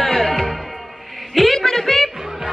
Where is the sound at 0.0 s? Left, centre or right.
Centre.